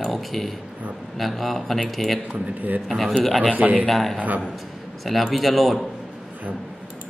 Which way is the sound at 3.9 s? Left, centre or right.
Centre.